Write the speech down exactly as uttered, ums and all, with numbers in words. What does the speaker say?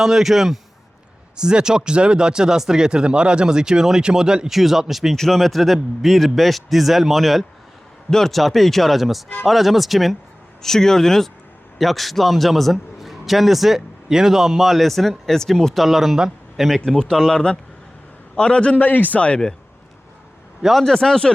Selamünaleyküm. Size çok güzel bir Dacia Duster getirdim. Aracımız iki bin on iki model, iki yüz altmış bin kilometrede bir beş dizel manuel dört çarpı iki aracımız. Aracımız kimin? Şu gördüğünüz yakışıklı amcamızın. Kendisi Yenidoğan Mahallesi'nin eski muhtarlarından, emekli muhtarlardan. Aracın da ilk sahibi. Ya amca sen söyle.